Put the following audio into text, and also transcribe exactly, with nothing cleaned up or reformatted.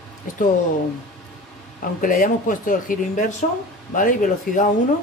Esto, aunque le hayamos puesto el giro inverso, ¿vale? Y velocidad uno.